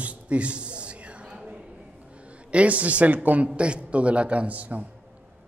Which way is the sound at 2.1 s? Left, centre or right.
Right.